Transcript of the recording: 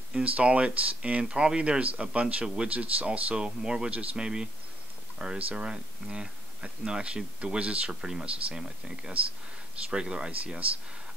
Install it, and probably there's a bunch of widgets also, more widgets maybe. Or is there right? Yeah, no, actually the widgets are pretty much the same, I think, as just regular ICS.